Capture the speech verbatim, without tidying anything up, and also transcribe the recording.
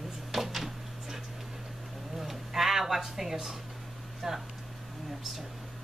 Ah, watch your fingers. Stop. I'm gonna start.